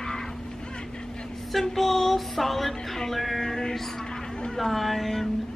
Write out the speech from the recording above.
Simple, solid colors, lime.